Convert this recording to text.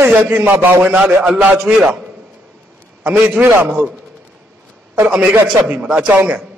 ယကင်မှာဘာဝင်လာလဲအလ္လာကျွေးတာအမေကျွေးတာမဟုတ်။အဲ့တော့အမေကချက်ပြီးမှာဒါအကြောင်းကံ။